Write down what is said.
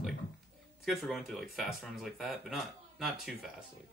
Like, it's good for going through like fast runs like that, but not too fast. Like.